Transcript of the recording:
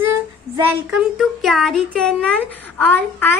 Welcome to Kyari channel. और आज।